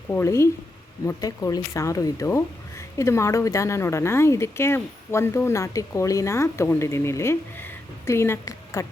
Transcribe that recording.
ಕೋಳಿ ಮೊಟ್ಟೆ ಕೋಳಿ ಸಾರು ಇದು. ಇದು ಮಾಡೋ ವಿಧಾನ ನೋಡೋಣ. ಇದಕ್ಕೆ ಒಂದು ನಾಟಿ ಕೋಳಿನ ತೊಗೊಂಡಿದ್ದೀನಿ. ಇಲ್ಲಿ ಕ್ಲೀನಾಗಿ ಕಟ್.